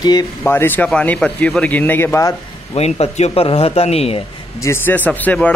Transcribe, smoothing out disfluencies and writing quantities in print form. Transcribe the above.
कि बारिश का पानी पत्तियों पर गिरने के बाद वो इन पत्तियों पर रहता नहीं है, जिससे सबसे बड़ा।